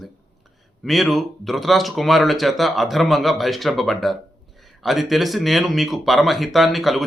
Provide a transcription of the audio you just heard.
మీరు ధృతరాష్ట్ర కుమారుల చేత అధర్మంగా బహిష్కరింపబడ్డారు. అది తెలిసి నేను మీకు పరమహితాన్ని కలుగు.